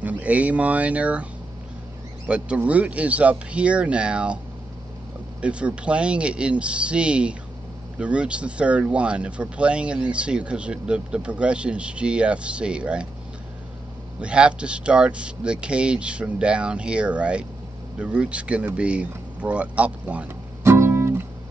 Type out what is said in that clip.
An A minor, but the root is up here now. If we're playing it in C, the root's the third one. If we're playing it in C, because the progression's G, F, C, right? We have to start the cage from down here, right? The root's going to be brought up one.